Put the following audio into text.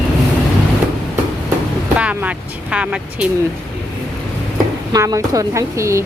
ป้ามาพามาชิม มาเมืองชนทั้งที